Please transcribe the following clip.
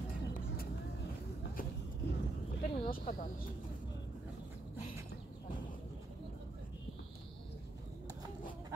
Теперь немножко дальше.